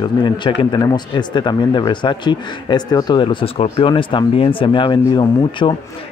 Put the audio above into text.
Miren, chequen, tenemos este también de Versace, este otro de los escorpiones también se me ha vendido mucho.